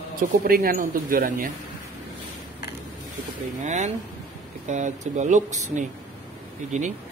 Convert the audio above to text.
Cukup ringan untuk jorannya. Cukup ringan. Kita coba looks nih. Kayak gini.